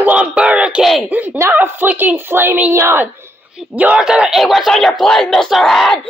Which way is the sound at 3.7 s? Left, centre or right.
Centre.